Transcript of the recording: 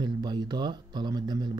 البيضاء، طالما الدم.